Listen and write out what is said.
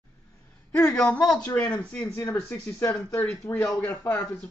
Here we go, multi-random CNC number 6733. All we got to fire off is the